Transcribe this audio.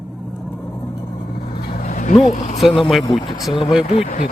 Ну, це на майбутнє. Це на майбутнє.